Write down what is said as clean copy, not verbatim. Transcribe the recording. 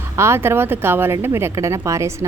ఆ తర్వాత కావాలంటే మీరు ఎక్కడైనా పారేసిన.